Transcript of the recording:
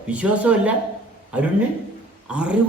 വിശ്വാസമല്ല, അരുണിന് അറിവ്.